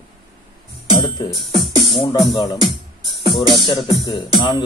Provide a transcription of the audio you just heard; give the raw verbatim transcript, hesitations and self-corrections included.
அடுத்து மூன்றாம் காலம். ஒரு அட்சரத்திற்கு நான்கு.